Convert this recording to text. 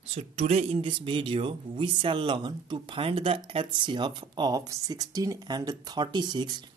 So today in this video we shall learn to find the HCF of 16 and 36.